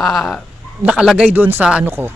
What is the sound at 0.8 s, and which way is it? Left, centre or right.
Speech, centre.